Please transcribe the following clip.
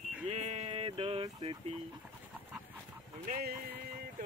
ये दोस्ती नहीं।